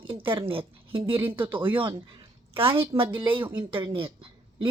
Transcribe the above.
Internet, hindi rin totoo yon. Kahit madelay yung internet,